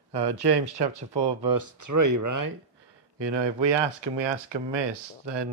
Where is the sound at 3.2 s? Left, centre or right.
Right.